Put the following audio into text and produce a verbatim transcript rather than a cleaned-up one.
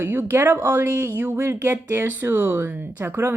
You get up early, you will get there soon. 자, 그러면.